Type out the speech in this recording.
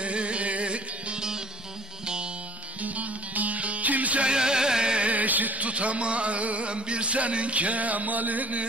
Kimseye eşit tutamam bir senin kemalini.